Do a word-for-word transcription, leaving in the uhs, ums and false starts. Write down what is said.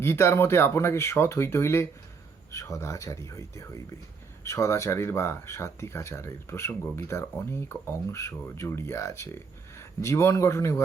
গীতার মতে আপনাকে সৎ হইতে হইলে সদাচারী হইতে হইবে। সদাচারীর বা সাত্ত্বিক আচারের প্রসঙ্গ গীতার অনেক অংশ জড়িয়া আছে। জীবন গঠনে।